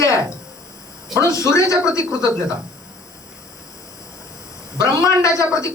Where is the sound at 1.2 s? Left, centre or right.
Left.